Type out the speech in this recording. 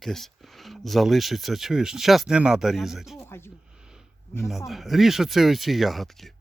Якесь залишиться, чуєш? Зараз не треба Я не різати. Трогаю. Не треба. Ріж оці ягодки.